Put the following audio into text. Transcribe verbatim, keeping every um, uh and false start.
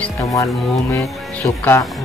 इस्तेमाल मुंह में सूखा।